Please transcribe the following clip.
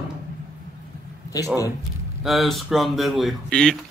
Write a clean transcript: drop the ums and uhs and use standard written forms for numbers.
Tastes good. That is scrumdiddly. Eat.